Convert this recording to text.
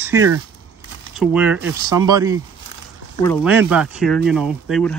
Here to where if somebody were to land back here, you know, they would